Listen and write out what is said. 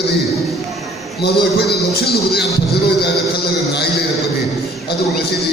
ꯃꯗꯨ ꯑꯩꯈꯣꯏꯅ ꯂꯧꯁꯤꯜꯂꯨꯕꯗ ꯌꯥꯝ ꯐꯖꯔꯣꯏꯗ꯭ꯔꯥ ꯍꯥꯏꯅ ꯈꯜꯂꯒ ꯉꯥꯏ ꯂꯩꯔꯛꯄꯅꯤ꯫ ꯑꯗꯨꯕꯨ ꯉꯁꯤꯗꯤ।